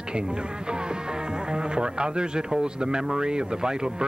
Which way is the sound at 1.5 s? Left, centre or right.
Right.